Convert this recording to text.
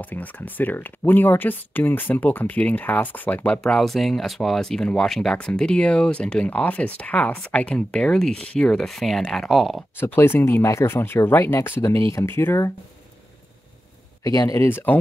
Things considered. When you are just doing simple computing tasks like web browsing, as well as even watching back some videos and doing office tasks, I can barely hear the fan at all. So placing the microphone here right next to the mini computer, again, it is